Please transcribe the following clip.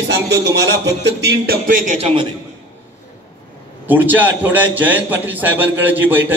सांगतो तुम्हाला, फक्त 3 टप्पे आहेत याच्यामध्ये. पुढच्या आठवड्यात जयंत पाटील साहेबांकडे जी बैठक.